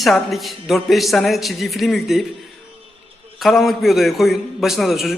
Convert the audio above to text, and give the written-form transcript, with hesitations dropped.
Saatlik 4-5 tane çizgi film yükleyip karanlık bir odaya koyun. Başına da çocuk.